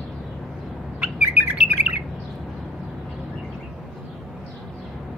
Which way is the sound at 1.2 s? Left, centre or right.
Right.